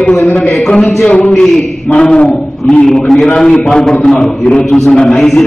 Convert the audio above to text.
ఎందుకంటే ఎక్కడి నుంచే ఉండి మనము ఈ ఒక నేరాన్ని పాల్పడుతున్నారు. ఈరోజు చూసిన నైజీరియా.